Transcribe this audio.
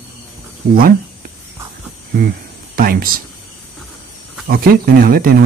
1 times. Okay, তেনেহ'লে 10।